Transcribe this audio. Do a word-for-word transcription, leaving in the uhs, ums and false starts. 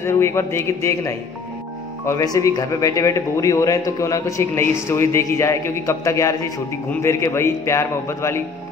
ज़रूर एक बार देख देखना ही। और वैसे भी घर पे बैठे बैठे बोर ही हो रहे हैं, तो क्यों ना कुछ एक नई स्टोरी देखी जाए, क्योंकि कब तक यार ऐसी छोटी घूम फिर के वही प्यार मोहब्बत वाली।